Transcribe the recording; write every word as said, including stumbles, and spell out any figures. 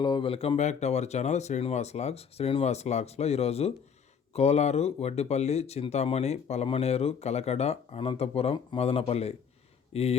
Hello, welcome back to our channel Srinivas vlogs. Srinivas లాగ్స్లో ఈరోజు కోలారు, వడ్డిపల్లి, చింతామణి, పలమనేరు, కలకడ, అనంతపురం, మదనపల్లి ఈ.